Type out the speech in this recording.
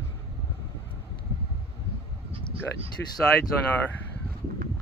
Got two sides on our